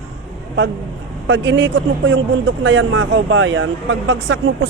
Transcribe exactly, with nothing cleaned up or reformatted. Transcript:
Pag, pag inikot mo po yung bundok na yan mga kaubayan, pagbagsak mo po.